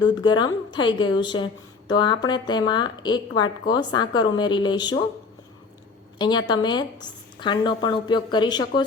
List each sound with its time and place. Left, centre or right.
0.0 s a woman's voice: centre
6.1 s a woman's voice: centre